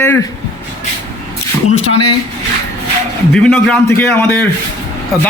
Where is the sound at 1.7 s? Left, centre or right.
Left.